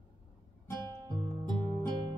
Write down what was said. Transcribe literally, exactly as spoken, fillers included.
(no speech)